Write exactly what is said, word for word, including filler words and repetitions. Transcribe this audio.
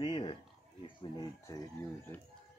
Here, if we need to use it.